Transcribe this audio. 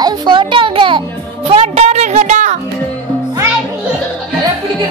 Photo இருக்குடா. பிடிக்க.